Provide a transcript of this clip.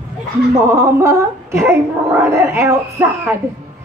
Mama came running outside.